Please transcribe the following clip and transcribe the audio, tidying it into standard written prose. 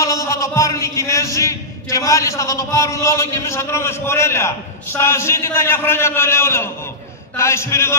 Θα το πάρουν οι Κινέζοι και μάλιστα θα το πάρουν όλο και εμείς θα τρώμε σπορέλαια. Στα αζήτητα για χρόνια το ελαιόλαδο. Τα